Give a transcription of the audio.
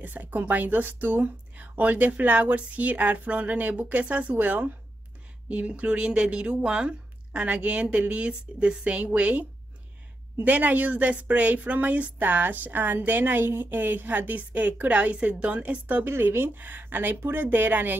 Yes, I combine those two. All the flowers here are from Rene Bouquets as well, including the little one. And again, the leaves the same way. Then I use the spray from my stash, and then I had this cutout. It said, "Don't stop believing," and I put it there, and I